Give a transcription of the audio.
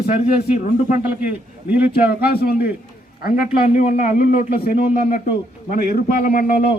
సరిచేసి రెండు పంటలకి నీళ్ళు ఇచ్చే అవకాశం ఉంది. అంగట్లో అన్ని ఉన్న అల్లుల నోట్లో శని ఉందన్నట్టు మన ఎర్రుపాలెం మండలంలో.